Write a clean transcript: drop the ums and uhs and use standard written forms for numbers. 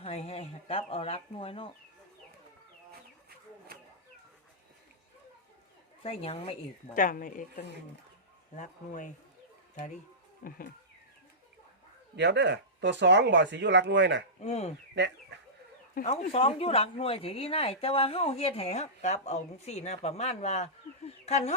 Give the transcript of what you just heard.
ให้กลับเอาหลักหน่วยเนาะใส่หยังไม่อีกบ่ จ้าไม่เอกตั้งหนึ่ง หลักหน่วยซะดิ เดี๋ยวเด้อตัวสองบ่สิอยู่หลักหน่วยน่ะ อืม เนี่ย เอาสองอยู่หลักหน่วยสิดีนายแต่ว่าเฮาเฮ็ดให้เฮากลับเอาจังซี่นะประมาณว่าคันเฮา